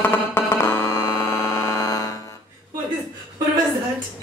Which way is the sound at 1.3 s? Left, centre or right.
Left.